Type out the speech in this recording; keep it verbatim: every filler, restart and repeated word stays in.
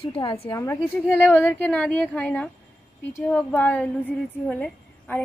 কিছুটা আছে, আমরা কিছু খেলে ওদেরকে না দিয়ে খাই না, পিঠে হোক বা লুচি লুচি হলে। আর।